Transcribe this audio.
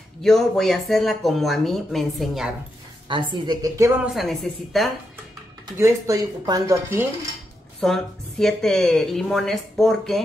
Yo voy a hacerla como a mí me enseñaron. Así de que, ¿qué vamos a necesitar? Yo estoy ocupando aquí, son 7 limones porque